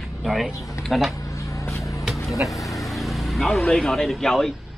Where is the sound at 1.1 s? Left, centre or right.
Left.